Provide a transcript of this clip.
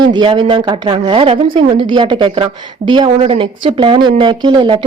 தியாவையும் தான் காட்டுறாங்க. ரதன் சிங் வந்து தியாட்ட கேக்குறான், தியா உன்னோட நெக்ஸ்ட் பிளான் என்ன? கீழே எல்லாத்தையும்